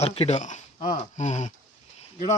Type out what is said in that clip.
ಆರ್ಕಿಡ. ಹಾಂ. ಹ್ಞೂ. ಗಿಡ.